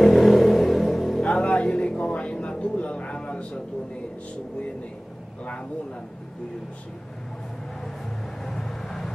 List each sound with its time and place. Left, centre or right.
0.0 s vehicle: centre
1.2 s a sound: left
2.5 s a man's voice: left
8.5 s vehicle: centre